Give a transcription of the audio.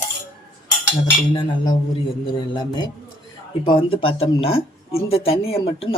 இதை பார்த்திங்கன்னா நல்லா ஊறி வந்துடும் எல்லாமே. இப்போ வந்து பார்த்தோம்னா இந்த தண்ணியை மட்டும்.